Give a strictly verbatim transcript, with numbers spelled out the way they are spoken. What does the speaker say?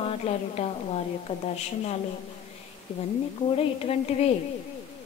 మాట్లాడుట, వారి యొక్క దర్శనాలు, ఇవన్నీ కూడా ఇటువంటివే.